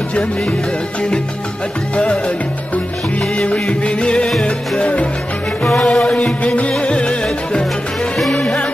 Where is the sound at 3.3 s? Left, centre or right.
Centre.